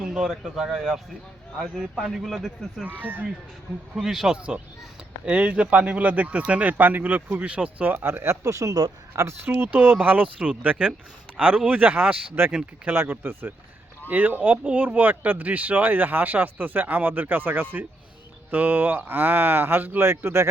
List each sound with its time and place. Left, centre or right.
0.0 s a man's voice: centre
2.8 s speech: right
3.9 s a man's voice: centre
4.4 s speech: right
7.9 s speech: right
8.4 s speech: right
9.4 s speech: right
12.5 s speech: right
13.1 s speech: right
20.1 s speech: right